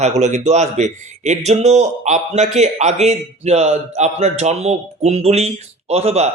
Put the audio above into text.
কিন্তু আসবে। এর জন্য আপনাকে আগে আপনার জন্ম কুণ্ডলী অথবা।